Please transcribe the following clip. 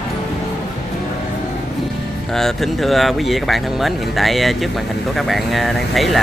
Thính thưa quý vị và các bạn thân mến, hiện tại trước màn hình của các bạn đang thấy là.